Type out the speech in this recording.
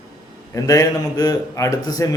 എന്തായാലും നമുക്ക് അടുത്ത സെമി.